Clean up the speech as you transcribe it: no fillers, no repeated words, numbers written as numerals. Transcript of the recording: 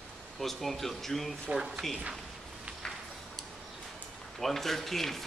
Postponed till June 14th. 113,